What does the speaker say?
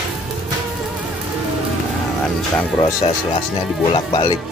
Nah, kan sekarang proses lasnya dibolak-balik.